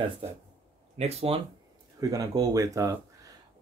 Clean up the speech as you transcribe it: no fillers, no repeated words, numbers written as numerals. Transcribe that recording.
That's that. Next one, we're gonna go with.